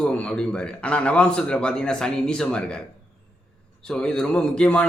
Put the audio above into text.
அப்படிம்பாரு. ஆனால் நவாம்சத்தில் பார்த்தீங்கன்னா சனி நீசமாக இருக்கார். ஸோ இது ரொம்ப முக்கியமான.